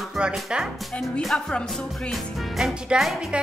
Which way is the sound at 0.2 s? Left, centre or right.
Centre.